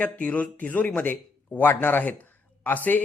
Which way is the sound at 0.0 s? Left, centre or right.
Left.